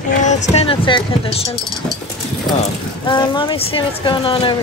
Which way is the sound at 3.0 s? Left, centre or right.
Centre.